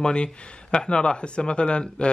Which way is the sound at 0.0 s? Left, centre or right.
Left.